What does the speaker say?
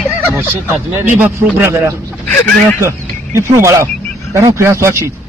Мошин қад мерем. Би ба фру, бра дара. Би фру малав. Дара ку я соат чид.